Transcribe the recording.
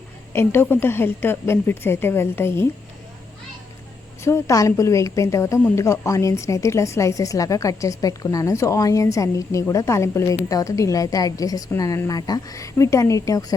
ఎంతో కొంత health benefits అయితే వెళ్తాయి. సో తాలింపులు వేగిపోయిన తర్వాత ముందుగా ఆనియన్స్ని అయితే ఇట్లా స్లైసెస్ లాగా కట్ చేసి పెట్టుకున్నాను. సో ఆనియన్స్ అన్నిటిని కూడా తాలింపులు వేగిన తర్వాత దీనిలో అయితే యాడ్ చేసేసుకున్నాను అనమాట. వీటన్నిటిని ఒకసారి.